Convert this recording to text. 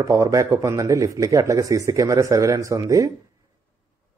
Power backup ఉందండి లిఫ్ట్లకి. అట్లాగే CC camera surveillance ఉంది.